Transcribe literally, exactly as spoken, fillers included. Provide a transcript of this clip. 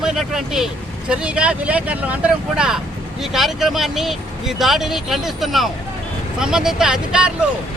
మైనటువంటి చర్యగా విలేకరులు అందరం కూడా ఈ కార్యక్రమాన్ని, ఈ దాడిని ఖండిస్తున్నాం. సంబంధిత అధికారులు.